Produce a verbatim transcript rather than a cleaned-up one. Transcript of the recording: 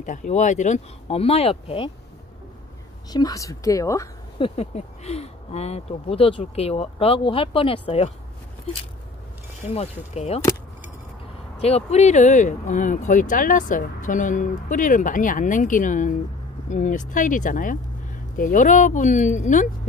요 아이들은 엄마 옆에 심어줄게요. 아, 또 묻어줄게요 라고 할 뻔했어요. 심어줄게요. 제가 뿌리를 어, 거의 잘랐어요. 저는 뿌리를 많이 안 남기는 음, 스타일이잖아요. 네, 여러분은